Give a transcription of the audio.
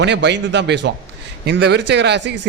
அவனே பயந்து தான் பேசுவான். இந்த விருச்சிக ராசிக்கு.